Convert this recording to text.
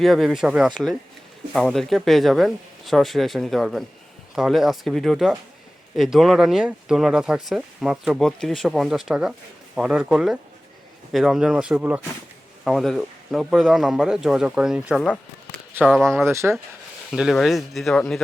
Baby শপে আসলেই আমাদেরকে পেয়ে যাবেন, সরাসরি এসে নিতে পারবেন। তাহলে আজকে ভিডিওটা এই দোলনাটা নিয়ে, দোলনাটা থাকছে মাত্র 3250 টাকা। অর্ডার করলে এই রমজান মাসের উপলক্ষে আমাদের উপরে দেওয়া নাম্বারে যোগাযোগ করেন, ইনশাল্লাহ সারা বাংলাদেশে ডেলিভারি নিতে।